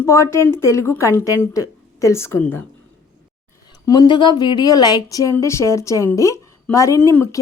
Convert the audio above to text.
Important Telugu content తెలుసుకుందాం. ముందుగా video like చేయండి, షేర్ చేయండి. మరిన్ని ముఖ్య.